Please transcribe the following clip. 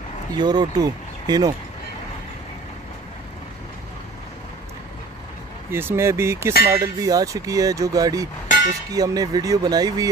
Euro 2 हिनो, इसमें अभी 21 model भी आ चुकी है जो गाड़ी, उसकी हमने वीडियो बनाई हुई।